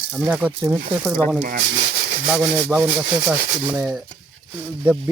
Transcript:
আমরা একত্রে মিক্স করে বাগান গাছের চাষ মানে।